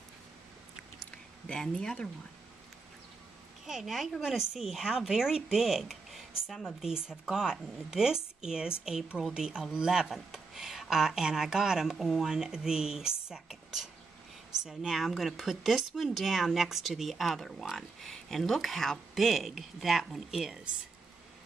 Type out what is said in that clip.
Then the other one. Okay, now you're going to see how very big some of these have gotten. This is April the 11th, and I got them on the 2nd. So now I'm going to put this one down next to the other one, and look how big that one is.